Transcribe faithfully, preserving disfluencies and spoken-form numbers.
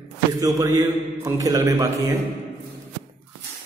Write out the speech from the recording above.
इसके ऊपर ये पंखे लगने बाकी हैं।